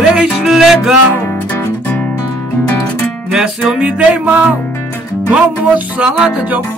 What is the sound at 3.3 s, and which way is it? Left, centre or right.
Music, centre.